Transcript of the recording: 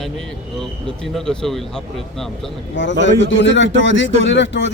आणि गतीनं कसं होईल हा प्रयत्न आमचा नक्की. महाराज, दोन्ही राष्ट्रवादी.